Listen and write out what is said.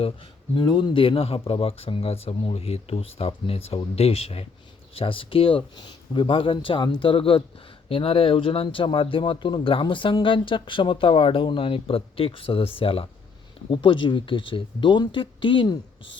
मिळवून देणं हा प्रभाग संघाचा मूळ हेतू, स्थापनेचा उद्देश आहे. शासकीय विभागांच्या अंतर्गत येणाऱ्या योजनांच्या माध्यमातून ग्रामसंघांच्या क्षमता वाढवणं आणि प्रत्येक सदस्याला उपजीविकेचे 2 ते 3.